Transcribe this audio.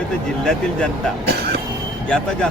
तर जिल्ह्यातील जनता याचा जास्त.